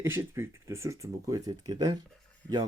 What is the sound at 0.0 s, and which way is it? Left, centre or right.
A man's voice, centre.